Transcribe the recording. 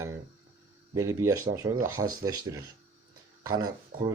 Yani belli bir yaştan sonra da halsizleştirir. Kanı kuru.